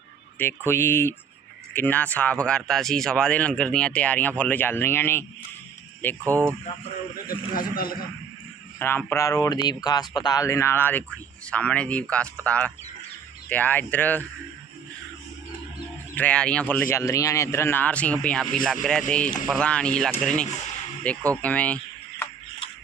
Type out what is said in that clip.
دیکھو جی، کنا صاف کرتا سی۔ سبھا دے لنگر دیاں تیاریاں فل چل رہیاں نیں۔ دیکھو، رام پورا روڈ دیپکا ہسپتال دے نال۔ آ دیکھو جی، سامنے دیپکا ہسپتال تے آ ایدھر تیاریاں فل چل رہیاں نیں۔ ایدھر ناہر سنگھ پنجابی لگ رہیا تے پردھان جی لگ رہے نیں۔ دیکھو کیویں۔